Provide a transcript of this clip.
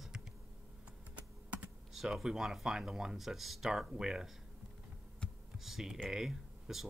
So if we want to find the ones that start with CA, this will